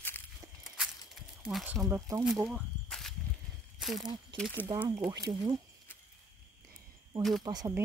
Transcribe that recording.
Uma sombra tão boa por aqui que dá gosto, viu? O rio passa bem.